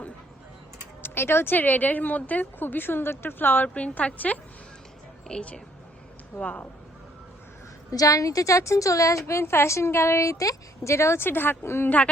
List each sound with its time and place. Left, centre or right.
1.0 s speech: left
1.5 s a woman's voice: left
3.8 s a woman's voice: left
8.2 s a woman's voice: left
10.8 s speech: left